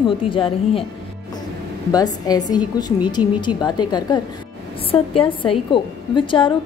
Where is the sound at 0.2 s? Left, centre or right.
Centre.